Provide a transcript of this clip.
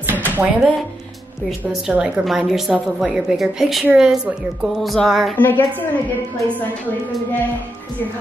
That's the point of it. But you're supposed to like remind yourself of what your bigger picture is, what your goals are. And it gets you in a good place mentally for the day because you're